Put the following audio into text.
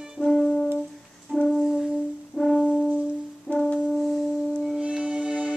(no speech)